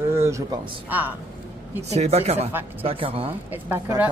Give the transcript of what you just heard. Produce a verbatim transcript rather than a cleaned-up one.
Euh, je pense. Ah, he thinks C'est Baccarat. It's a factice. Baccarat. It's Baccarat.